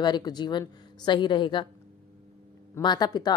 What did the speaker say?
पारिवारिक जीवन सही रहेगा। माता पिता।